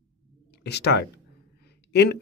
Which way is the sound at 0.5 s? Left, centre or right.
Left.